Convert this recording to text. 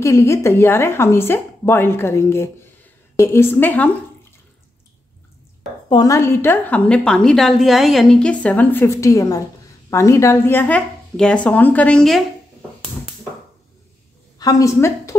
के लिए तैयार है। हम इसे बॉईल करेंगे। इसमें हम 0.75 लीटर हमने पानी डाल दिया है, यानी कि 750 ml पानी डाल दिया है। गैस ऑन करेंगे। हम इसमें।